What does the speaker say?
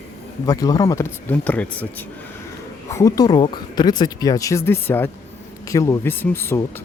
2 кг 31,30. Хуторок 35,60, кіло 800.